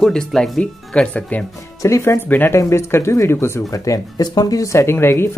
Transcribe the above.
को डिसलाइक भी कर सकते हैं। चलिए फ्रेंड्स, बिना टाइम वेस्ट करते हुए वीडियो को शुरू करते हैं। इस फोन की जो सेटिंग रहेगी,